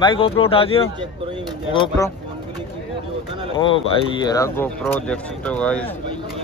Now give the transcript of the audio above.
भाई गोप्रो उठा दियो, गोप्रो। ओ भाई ये रहा गोप्रो, देख सकते हो गाइस।